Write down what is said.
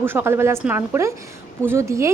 সকালবেলা স্নান করে পুজো দিয়ে।